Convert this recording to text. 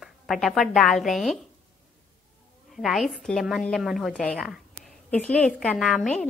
फटाफट डाल रहे हैं, rice lemon lemon हो जाएगा, इसलिए इसका नाम है।